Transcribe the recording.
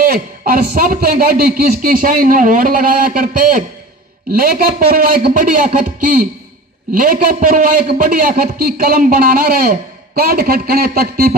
और सब ते गाड़ी किसकी शाही नु होड़ लगाया करते। लेकर पुरवा एक बढ़िया खत की, लेकर पुरवा एक बढ़िया खत की कलम बनाना रहे, काट खटकने तख्ती।